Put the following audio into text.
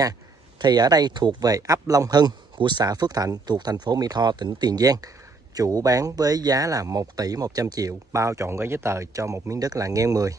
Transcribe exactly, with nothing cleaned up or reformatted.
Thì ở đây thuộc về ấp Long Hưng của xã Phước Thạnh, thuộc thành phố Mỹ Tho, tỉnh Tiền Giang. Chủ bán với giá là một tỷ một trăm triệu, bao trọn gói giấy tờ cho một miếng đất là ngang mười.